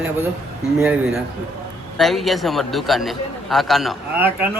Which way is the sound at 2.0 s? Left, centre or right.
Centre.